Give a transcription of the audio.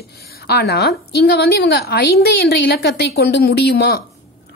ஆனா இங்க வந்து இவங்க 5 என்ற இலக்கத்தை கொண்டு முடியுமா?